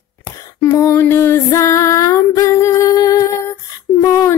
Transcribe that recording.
Mon Zambe. Mon.